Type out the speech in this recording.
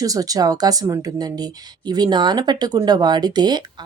వచ్చే అవకాశం ఉంటుందండి. ఇవి నానబెట్టకుండా వాడితే.